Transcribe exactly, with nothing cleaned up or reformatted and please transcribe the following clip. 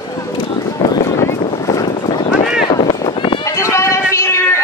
Het is bijna vier uur.